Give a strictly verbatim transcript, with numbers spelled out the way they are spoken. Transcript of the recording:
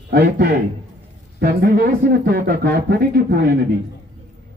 అయితే తండ్రి వేసిన తోట కాపునికి పోయినది.